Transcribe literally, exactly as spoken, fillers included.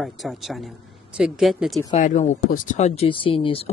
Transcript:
To our channel to get notified when we post hot juicy news.